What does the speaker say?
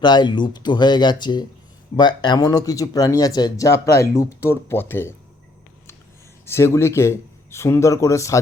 প্রায় লুপ্ত হয়ে গেছে বা এমনও কিছু প্রাণী আছে যা প্রায় লুপ্তর পথে, সেগুলিকে সুন্দর করে।